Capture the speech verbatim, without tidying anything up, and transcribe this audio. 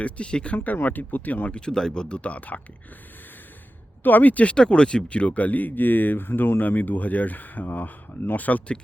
এসেছি, সেখানকার মাটির প্রতি আমার কিছু দায়বদ্ধতা থাকে। তো আমি চেষ্টা করেছি চিরকালই যে ধরুন আমি দু হাজার ন সাল থেকে।